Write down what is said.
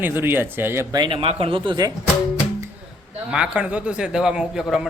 જરૂરિયાત છે. એક ભાઈને માખણ જોતું છે, માખણ જોતું છે દવામાં ઉપયોગ કરવા માટે.